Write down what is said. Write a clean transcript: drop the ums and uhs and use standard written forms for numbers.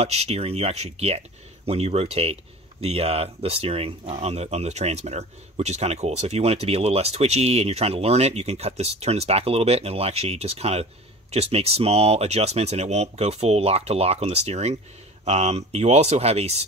Much steering you actually get when you rotate the steering on the transmitter, which is kind of cool. So if you want it to be a little less twitchy and you're trying to learn it, you can turn this back a little bit, and it'll actually just kind of just make small adjustments, and it won't go full lock to lock on the steering. You also have a